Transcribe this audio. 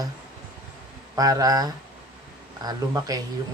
Para lumaki yung